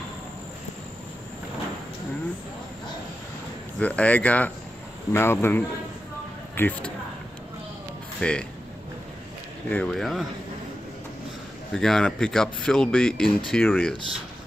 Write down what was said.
The AGGA Melbourne Gift Fair. Here we are. We're going to pick up Philby Interiors.